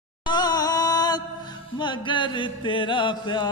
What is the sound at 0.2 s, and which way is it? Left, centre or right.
Music, centre.